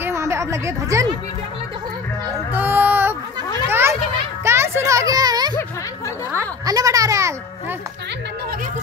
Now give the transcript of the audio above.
वहाँ पे अब लगे भजन। तो कान शुरू हो गया है। अन्य बढ़ा रहा है। कान बंद हो गया।